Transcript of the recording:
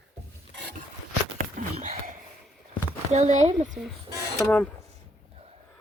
Yol verir misiniz? Tamam.